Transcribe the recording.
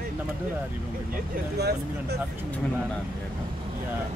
Ni amadolari 20,000, ubwo ni miliyoni hafi 18. 18, yego. Ya.